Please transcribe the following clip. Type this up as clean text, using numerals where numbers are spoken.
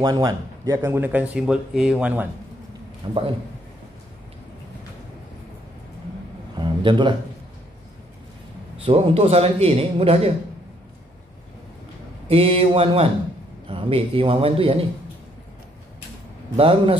A11. Dia akan gunakan simbol A11. Nampak kan? Ha, macam tu lah. So untuk soalan A ni mudah je. A11. Ha, ambil A11 tu yang ni. Baru nak